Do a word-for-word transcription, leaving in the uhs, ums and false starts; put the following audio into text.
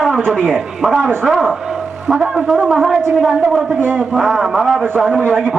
சொன்னீங்க மகாவிஷ்ணு. மகாவிஷ்ணு மகாலட்சுமி அந்த புறத்துக்கு. ஆ, மகாவிஷ்ணு அனுமதி வாங்கி.